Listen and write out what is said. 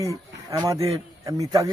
আমাদের মিতালি।